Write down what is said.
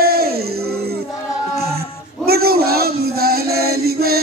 Munu wa muzaleli.